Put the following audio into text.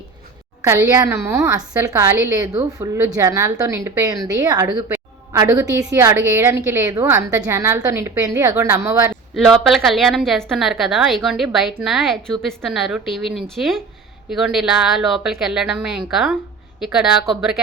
కళ్యాణము అస్సలు ఖాళీ లేదు, ఫుల్ జనాలతో నిండిపోయింది. అడుగు తీసి అడుగు వేయడానికి లేదు, అంత జనాలతో నిండిపోయింది. అగోండి అమ్మవారి లోపల కళ్యాణం చేస్తున్నారు కదా, ఇగోండి బయటన చూపిస్తున్నారు టీవీ నుంచి. ఇగోండి ఇలా లోపలికి వెళ్ళడమే. ఇంకా ఇక్కడ కొబ్బరికాయ.